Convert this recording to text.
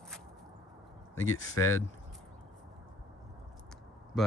They get fed. But